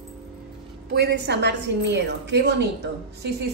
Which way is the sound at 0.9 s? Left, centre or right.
Right.